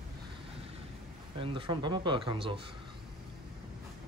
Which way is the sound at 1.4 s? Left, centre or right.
Centre.